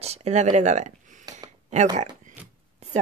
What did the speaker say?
I love it. I love it. Okay.